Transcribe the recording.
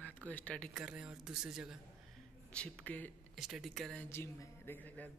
रात को स्टडी कर रहे हैं और दूसरी जगह छिप के स्टडी कर रहे हैं जिम में। देख सकते हैं।